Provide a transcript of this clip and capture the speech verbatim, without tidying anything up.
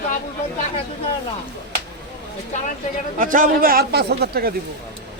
আচ্ছা আবুল ভাই, আর পাঁচ হাজার টাকা দিব।